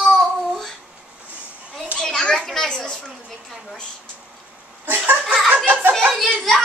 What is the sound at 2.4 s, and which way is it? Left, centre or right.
Chatter, centre.